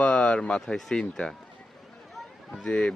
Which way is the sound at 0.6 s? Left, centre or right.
Centre.